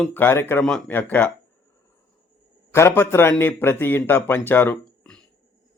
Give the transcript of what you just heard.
కార్యక్రమం యొక్క కరపత్రాన్ని ప్రతి ఇంటా పంచారు.